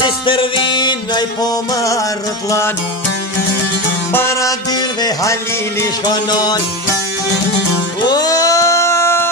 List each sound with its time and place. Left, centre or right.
0.0 s music: centre
4.1 s music: centre
8.1 s a sound: centre